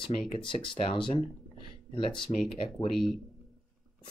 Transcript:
Make it 6,000, and let's make equity.